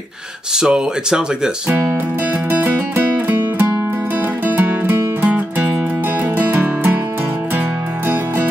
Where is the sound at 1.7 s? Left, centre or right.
Right.